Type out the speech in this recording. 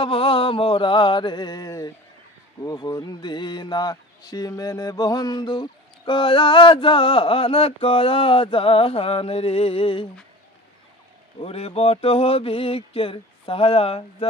মোরা রে, কুহুন দিনা সিমেন বন্ধু কয়া জান কয়া জান রে। ওরে বট বিকের ছায়া।